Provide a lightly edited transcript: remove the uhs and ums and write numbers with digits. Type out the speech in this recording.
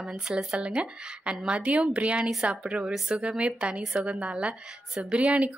கமெண்ட்ஸில் சொல்லுங்கள். அண்ட் மதியம் பிரியாணி சாப்பிட்ற ஒரு சுகமே தனி சுகந்தால. ஸோ பிரியாணி.